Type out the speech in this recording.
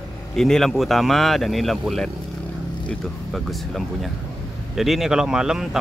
Ini lampu utama dan ini lampu LED. Itu bagus lampunya. Jadi ini kalau malam.